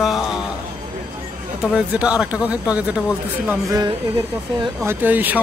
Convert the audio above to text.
তবে যেটা আর একটা কথা একটু আগে যেটা বলতেছিলাম যে এদের কাছে হয়তো এই।